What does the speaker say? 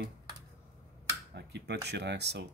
Aqui para tirar essa